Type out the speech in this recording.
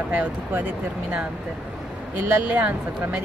Terapeutico è determinante e l'alleanza tra medici.